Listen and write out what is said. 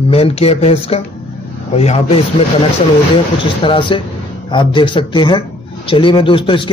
Main cap है इसका, और यहाँ पे इसमें कनेक्शन होते हैं कुछ इस तरह से, आप देख सकते हैं। चलिए मैं दोस्तों इसके